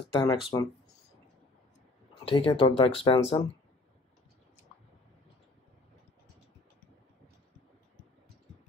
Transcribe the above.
सकता है मैक्सिमम, ठीक है। तो the expansion.